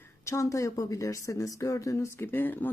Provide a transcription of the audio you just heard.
Çanta yapabilirsiniz. Gördüğünüz gibi.